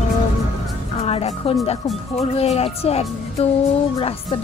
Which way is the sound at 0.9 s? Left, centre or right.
Left.